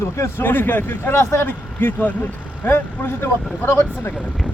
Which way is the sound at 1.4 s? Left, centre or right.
Left.